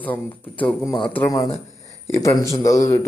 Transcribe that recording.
സമർപ്പിച്ചവർക്ക് മാത്രമാണ് ഈ പെൻഷൻ തുക കിട്ടുക.